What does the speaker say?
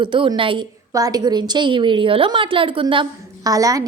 ఉన్నాయి. వాటి గురించే ఈ వీడియోలో మాట్లాడుకుందాం. అలానే.